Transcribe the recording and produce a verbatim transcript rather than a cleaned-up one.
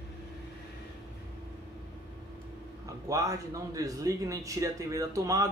Aguarde, não desligue nem tire a T V da tomada.